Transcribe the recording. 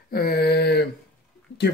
Και